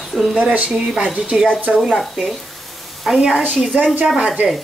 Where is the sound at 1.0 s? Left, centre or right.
Right.